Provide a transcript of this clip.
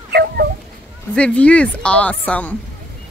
The view is awesome.